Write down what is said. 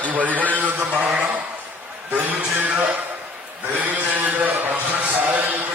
ഈ വഴികളിൽ നിന്ന് മാറണം. ദയവ് ചെയ്ത് ഭക്ഷണശാലയിൽ.